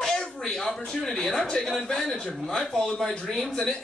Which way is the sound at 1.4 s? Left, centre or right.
Centre.